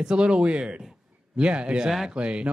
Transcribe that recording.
It's a little weird. Yeah, exactly.